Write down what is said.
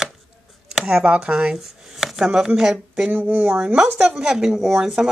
I have all kinds. Some of them have been worn. Most of them have been worn. Some